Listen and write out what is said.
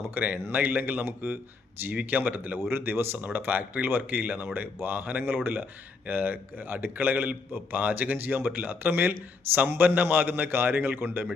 നമുക്കറിയാം, എണ്ണ ഇല്ലെങ്കിൽ നമുക്ക് ജീവിക്കാൻ പറ്റത്തില്ല. ഒരു ദിവസം നമ്മുടെ ഫാക്ടറിയിൽ വർക്ക് ചെയ്യില്ല, നമ്മുടെ വാഹനങ്ങളോടില്ല, അടുക്കളകളിൽ പാചകം ചെയ്യാൻ പറ്റില്ല. അത്രമേൽ സമ്പന്നമാകുന്ന കാര്യങ്ങൾ കൊണ്ട്.